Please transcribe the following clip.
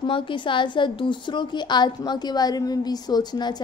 के साथ साथ दूसरों की आत्मा के बारे में भी सोचना चाहिए।